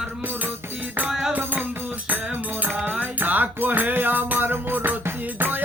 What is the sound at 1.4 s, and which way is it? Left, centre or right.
Music, right.